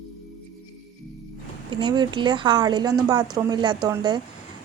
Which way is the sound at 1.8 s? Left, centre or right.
Centre.